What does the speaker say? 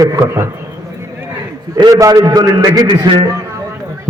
কথা। এই বাড়ির দলিল লিখে দিছে।